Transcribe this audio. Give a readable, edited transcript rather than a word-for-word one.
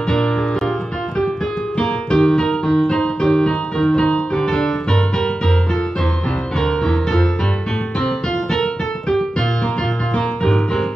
(no speech)